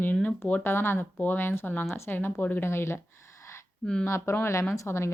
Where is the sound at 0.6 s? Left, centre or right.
Left.